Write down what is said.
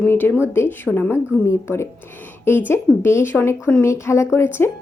মিনিটের মধ্যে সোনামা ঘুমিয়ে পড়ে। এই যে বেশ অনেকক্ষণ মেয়ে খেলা করেছে।